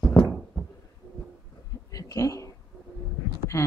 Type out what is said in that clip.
Okay.